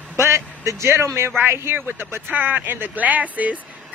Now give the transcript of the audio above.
But the gentleman right here with the baton and the glasses